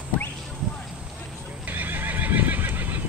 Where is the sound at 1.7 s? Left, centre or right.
Right.